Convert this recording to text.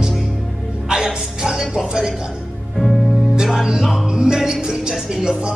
Tree. I am scanning prophetically. There are not many preachers in your family.